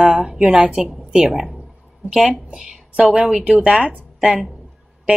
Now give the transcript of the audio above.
uniting theorem. Okay, so when we do that, then